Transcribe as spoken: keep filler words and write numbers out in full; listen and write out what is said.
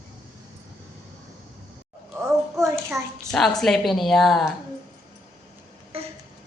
సాక్స్లు అయిపోయినాయా?